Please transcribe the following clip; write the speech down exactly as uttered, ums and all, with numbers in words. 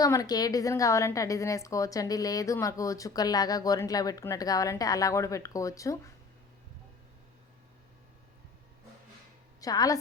మనకి ఏ డిజైన్ కావాలంటే ఆ డిజైన్ వేసుకోవచ్చు అండి. లేదు మాకు చుక్కల్లాగా గోరింట్లాగా పెట్టుకున్నట్టు కావాలంటే అలా కూడా పెట్టుకోవచ్చు. చాలా.